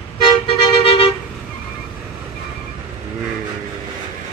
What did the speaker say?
Wih.